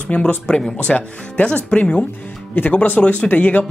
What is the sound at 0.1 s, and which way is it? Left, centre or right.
Speech, left.